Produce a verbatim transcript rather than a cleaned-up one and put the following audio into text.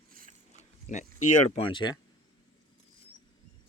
ને ઈયળ પણ છે.